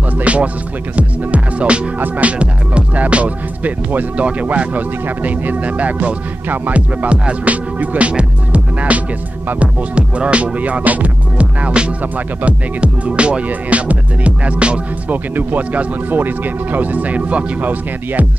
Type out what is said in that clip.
Plus they bosses click consistent assholes. I smash their tadpoles, tadpoles, spitting poison dark at wackos, decapitating hits and back rows. Count mics ripped by Lazarus. You couldn't manage this with an advocate. My verbal's liquid herbal beyond all chemical analysis. I'm like a buck naked Zulu warrior in a blizzard eating Eskimos, smoking Newports, guzzling 40s, getting cozy, saying fuck you hoes, candy asses.